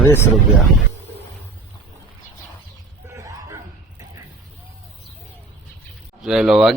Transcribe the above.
20 રૂપિયા. જોઈ લો.